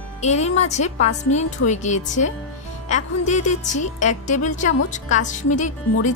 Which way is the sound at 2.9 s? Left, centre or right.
Centre.